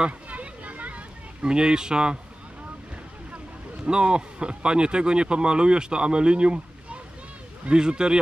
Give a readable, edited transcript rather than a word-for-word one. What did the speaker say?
Mniejsza. No, panie, tego nie pomalujesz, to amelinium. Biżuteria.